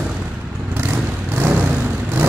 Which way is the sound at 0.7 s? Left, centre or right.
Right.